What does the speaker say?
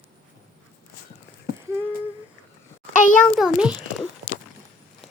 အဲရောက်တော့မယ်။